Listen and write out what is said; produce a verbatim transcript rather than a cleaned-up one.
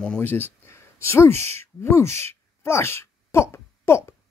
More noises. Swoosh, whoosh, flash, pop, pop.